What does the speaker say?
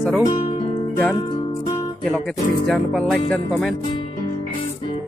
Seru dan Kiloke TV. Jangan lupa like dan komen.